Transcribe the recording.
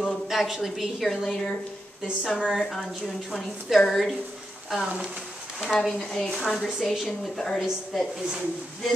Will actually be here later this summer on June 23rd, having a conversation with the artist that is in this.